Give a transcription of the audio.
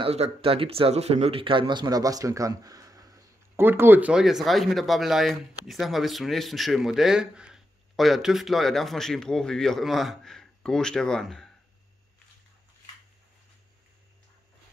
Also da gibt es ja so viele Möglichkeiten, was man da basteln kann. Gut, gut, soll jetzt reichen mit der Babbelei. Ich sag mal bis zum nächsten schönen Modell. Euer Tüftler, euer Dampfmaschinenprofi, wie auch immer. Gruß Stefan.